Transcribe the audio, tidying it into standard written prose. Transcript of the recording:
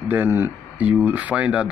Then you find out.